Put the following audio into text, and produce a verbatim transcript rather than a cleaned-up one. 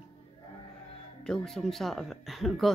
Do some sort of go.